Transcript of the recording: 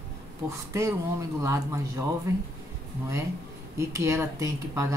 Por ter um homem do lado mais jovem, não é? E que ela tem que pagar.